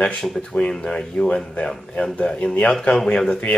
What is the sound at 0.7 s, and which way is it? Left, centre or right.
Speech, centre.